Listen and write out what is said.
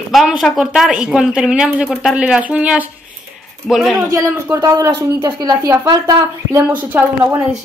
Vamos a cortar y cuando terminemos de cortarle las uñas, volvemos. Bueno, ya le hemos cortado las uñitas que le hacía falta, le hemos echado una buena.